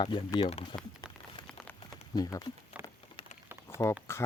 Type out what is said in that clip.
อย่างเดียวนะครับ นี่ครับ ขอบ